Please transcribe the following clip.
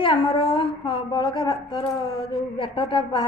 ଆମର ବଳକା ଭାତର ଯେଉଁ ବ୍ୟାଟରଟା।